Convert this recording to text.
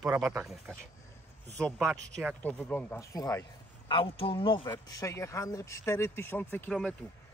Po rabatach nie stać. Zobaczcie, jak to wygląda. Słuchaj, auto nowe, przejechane 4000 km.